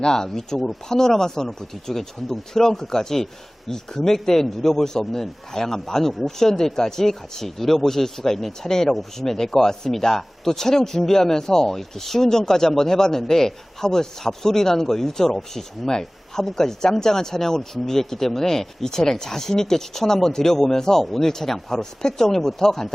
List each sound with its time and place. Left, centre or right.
0.0 s speech: centre